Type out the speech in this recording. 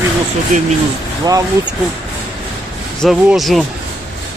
Мінус 1, мінус 2 в Луцьку. Завожу.